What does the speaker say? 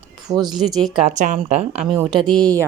ফজলি যে কাঁচা আমটা, আমি ওইটা দিয়েই।